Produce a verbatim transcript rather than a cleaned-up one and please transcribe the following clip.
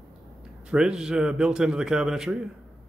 Fridge uh, built into the cabinetry.